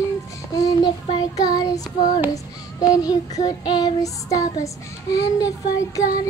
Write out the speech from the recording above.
And if our God is for us, then who could ever stop us? And if our God